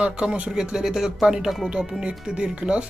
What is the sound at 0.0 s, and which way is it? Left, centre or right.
Speech, centre.